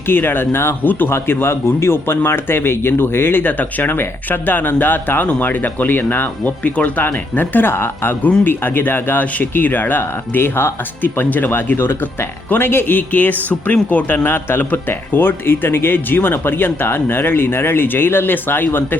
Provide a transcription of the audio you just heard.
ಶಕೀರಳನ್ನ ಹೂತು ಹಾಕಿರುವ ಗುಂಡಿ ಓಪನ್ ಮಾಡ್ತೇವೆ ಎಂದು ಹೇಳಿದ ತಕ್ಷಣವೇ ಶ್ರದ್ಧಾನಂದ ತಾನು ಮಾಡಿದ ಕೊಲೆಯನ್ನ ಒಪ್ಪಿಕೊಳ್ತಾನೆ. ನಂತರ ಆ ಗುಂಡಿ ಅಗೆದಾಗ ಶಕೀರಾಳ ದೇಹ ಅಸ್ಥಿ ಪಂಜರವಾಗಿ ದೊರಕುತ್ತೆ. ಕೊನೆಗೆ ಈ case supreme court ಅನ್ನ ತಲುಪುತ್ತೆ. ಕೋರ್ಟ್ ಈತನಿಗೆ ಜೀವನ ಪರ್ಯಂತ ನರಳಿ ನರಳಿ ಜೈಲಲ್ಲೇ ಸಾಯುವಂತೆ.